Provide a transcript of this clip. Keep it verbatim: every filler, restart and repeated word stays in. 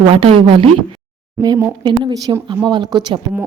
వాటా ఇవ్వాలి. మేము విన్న విషయం అమ్మ వాళ్ళకు చెప్పము.